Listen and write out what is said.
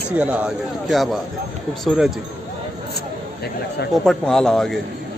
वाला आ गया जी, क्या बात है, खूबसूरत जी, पोपट माल आ गए।